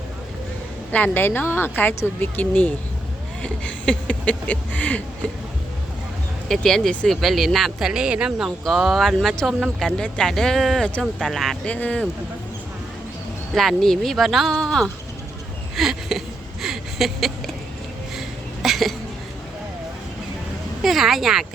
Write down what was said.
ร้านใดน้อขายชุดบิกินี่ ยายเถียนสิซื้อไปเล่นน้ำทะเลน้ำหนองกอนมาชมน้ำกันเด้อจ้าเด้อชมตลาดเด้อ ร้านนี้มีบ่น้อ คือหายาก